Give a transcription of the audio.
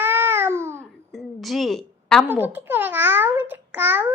জি আম্মু।